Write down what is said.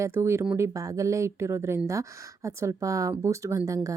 ಅದು ಇರುಮುಡಿ ಬ್ಯಾಗಲ್ಲೇ ಇಟ್ಟಿರೋದ್ರಿಂದ ಅದು ಸ್ವಲ್ಪ ಬೂಸ್ಟ್ ಬಂದಂಗೆ.